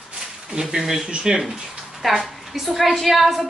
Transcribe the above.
Lepiej mieć niż nie mieć. Tak. I słuchajcie, ja zobaczę.